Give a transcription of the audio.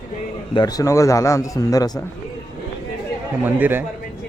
दर्शन वगैरे झालं आमचं सुंदर असं. हे मंदिर आहे.